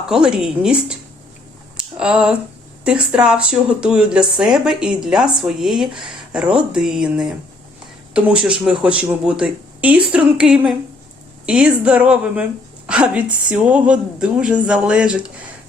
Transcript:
Калорійність тих страв, що готую для себе і для своєї родини. Тому що ж ми хочемо бути і стрункими, і здоровими. А від цього дуже залежить.